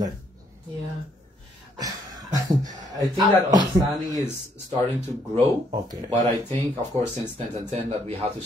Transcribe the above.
Yeah. I think that understanding is starting to grow. Okay. But I think, of course, since 10 10 10 that we had to